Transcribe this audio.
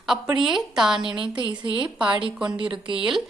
அப்படியே தான் நினைத்த இசையை பாடிக்கொண்டிருக்கையில்.